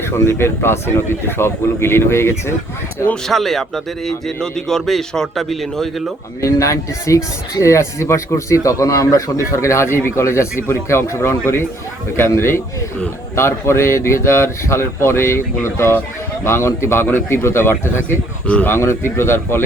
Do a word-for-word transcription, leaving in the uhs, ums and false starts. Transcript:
সন্দ্বীপের প্রাচীন ঐতিহ্য সবগুলো বিলীন হয়ে গেছে। কোন সালে আপনাদের এই যে নদী গর্ভে এই শহরটা বিলীন হয়ে গেল? আমি ninety six SSC pass করছি, তখনও আমরা সন্দ্বীপ সরকারি হাজি কলেজ এসএসসি পরীক্ষায় অংশগ্রহণ করি ওই কেন্দ্রেই। তারপরে দুই হাজার সালের পরে মূলত ভাঙন ভাঙনের তীব্রতা বাড়তে থাকে। ভাঙনের তীব্রতার ফলে।